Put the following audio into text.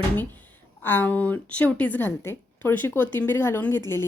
मी शेवटीच घालते. थोडीशी कोथिंबीर घालून घेतलेली.